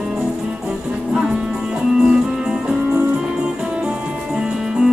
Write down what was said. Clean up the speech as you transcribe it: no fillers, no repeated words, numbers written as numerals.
(no speech)